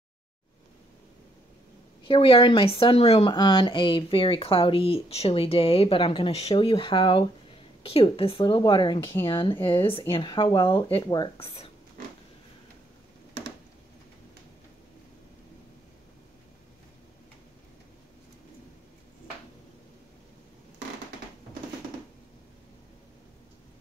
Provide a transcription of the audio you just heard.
Here we are in my sunroom on a very cloudy, chilly day, but I'm going to show you how cute this little watering can is and how well it works.